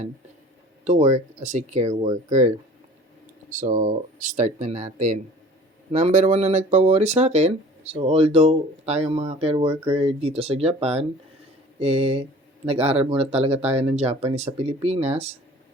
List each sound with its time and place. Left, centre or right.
0.9 s speech: right
3.5 s speech: right